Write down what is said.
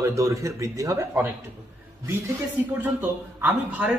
দৈর্ঘ্যের বৃদ্ধি হবে অনেকটুকু। বি থেকে সি পর্যন্ত আমি ভারের